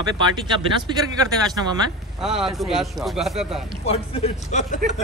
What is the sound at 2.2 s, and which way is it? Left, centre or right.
Speech, centre.